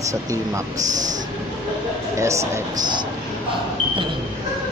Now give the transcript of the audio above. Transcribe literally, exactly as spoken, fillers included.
Sa T-Max S X.